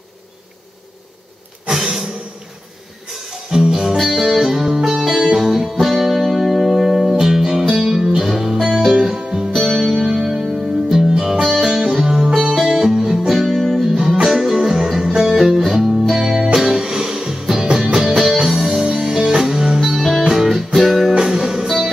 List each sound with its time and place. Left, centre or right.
3.3 s music: centre
3.9 s music: centre
4.4 s music: centre
9.5 s music: centre
9.8 s music: centre
13.3 s music: centre
14.2 s music: centre
21.1 s music: centre